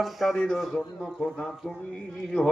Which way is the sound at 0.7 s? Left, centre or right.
Centre.